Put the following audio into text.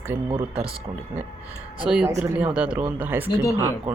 Cream ಮೂರು ತರಿಸ್ಕೊಂಡಿದ್ದೆ. So ಇದರಲ್ಲಿ ಯಾವುದಾದ್ರೂ ಒಂದು ಐಸ್ ಕ್ರೀಮ್ ಹಾಕ್ಕೊಂಡು.